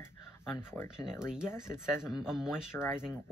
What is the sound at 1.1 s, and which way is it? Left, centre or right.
Speech, centre.